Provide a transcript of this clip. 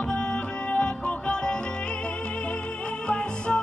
Del viejo jardín. Un beso.